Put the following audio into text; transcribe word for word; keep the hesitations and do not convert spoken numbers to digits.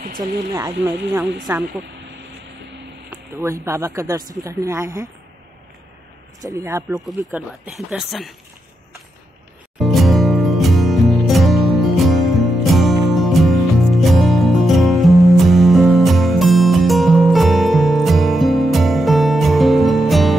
चलिए मैं आज मैं भी जाऊंगी शाम को, तो वही बाबा का दर्शन करने आए हैं। चलिए आप लोग को भी करवाते हैं दर्शन।